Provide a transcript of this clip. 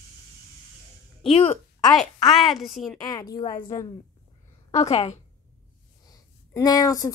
I had to see an ad. You guys didn't. Okay. Now, since